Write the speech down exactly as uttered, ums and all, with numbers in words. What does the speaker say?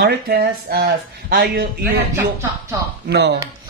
Marites, as uh, you, you, you, Chop, chop, chop. No.